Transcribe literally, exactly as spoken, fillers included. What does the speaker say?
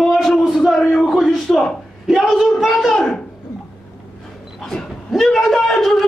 По-вашему, сударыня, выходит что? Я узурпатор? Никогда я чужой.